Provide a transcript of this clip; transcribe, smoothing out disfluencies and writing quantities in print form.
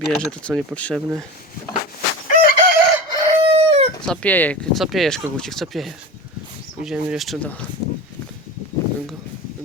Bierze to, co niepotrzebne. Co piejesz, kogucik, co piejesz? Pójdziemy jeszcze do tego.